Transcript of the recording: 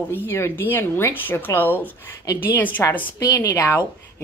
Over here, and then rinse your clothes and then try to spin it out.